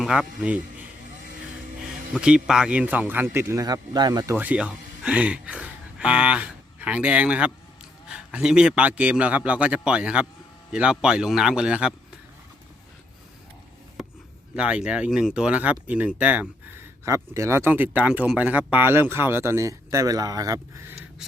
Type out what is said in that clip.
ครับนี่ เมื่อกี้ปลากินสองคันติดเลยนะครับ ได้มาตัวเดียว ปลาหางแดงนะครับ อันนี้ไม่ใช่ปลาเกมแล้วครับ เราก็จะปล่อยนะครับ เดี๋ยวเราปล่อยลงน้ำกันเลยนะครับ ได้อีกแล้วอีกหนึ่งตัวนะครับ อีกหนึ่งแต้มครับ เดี๋ยวเราต้องติดตามชมไปนะครับ ปลาเริ่มเข้าแล้วตอนนี้ได้เวลาครับ